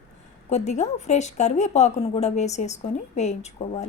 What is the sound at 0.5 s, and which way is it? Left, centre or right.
Speech, left.